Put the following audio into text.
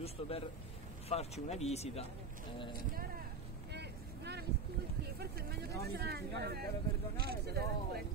Giusto per farci una visita. Signora, mi scusi, forse è meglio che No, signora, mi deve perdonare, però.